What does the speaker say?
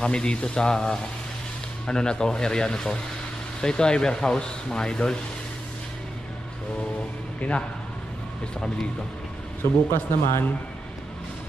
Kami dito sa ano na to, area na to. So ito ay warehouse, mga idol. So okay na. Ayos na kami dito. So bukas naman.